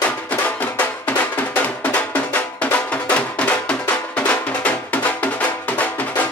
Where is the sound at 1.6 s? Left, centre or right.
Centre.